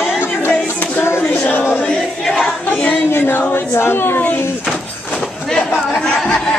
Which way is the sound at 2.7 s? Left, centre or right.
Left.